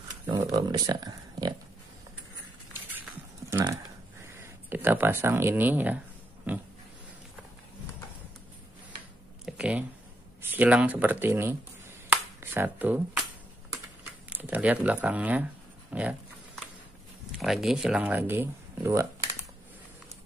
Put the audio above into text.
Tunggu pemirsa ya. Nah, kita pasang ini ya. Nih. Oke, silang seperti ini. Satu. Kita lihat belakangnya ya. Lagi silang lagi, dua.